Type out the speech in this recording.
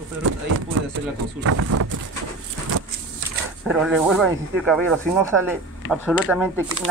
Pero ahí puede hacer la consulta. Pero le vuelvo a insistir, caballero, si no sale absolutamente